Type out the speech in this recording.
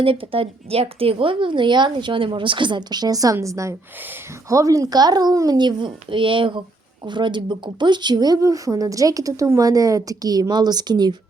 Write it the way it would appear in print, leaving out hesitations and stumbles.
Мене питають, як ти його вибив, але я нічого не можу сказати, тому що я сам не знаю. Гоблін Карл, я його вроде бы купив чи вибив, а на Джекі тут у мене такі мало скінів.